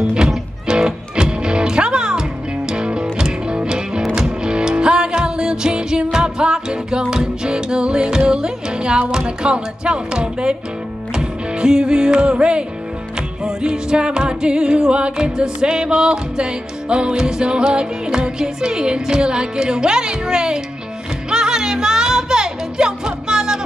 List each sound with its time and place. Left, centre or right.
0.7 s music: centre